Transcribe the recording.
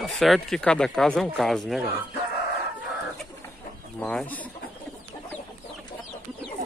Tá certo que cada caso é um caso, né, galera? Mas.